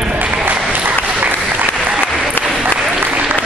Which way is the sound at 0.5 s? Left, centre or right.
Right.